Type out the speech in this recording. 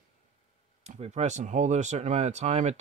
If we press and hold it a certain amount of time, it